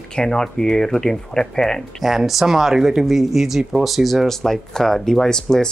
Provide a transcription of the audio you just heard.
It cannot be a routine for a parent. And some are relatively easy procedures like device placement.